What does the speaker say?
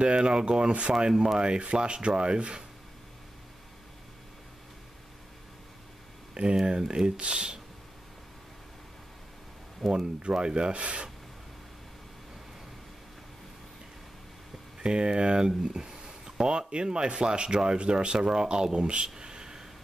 Then I'll go and find my flash drive, and it's on drive F. And in my flash drives there are several albums.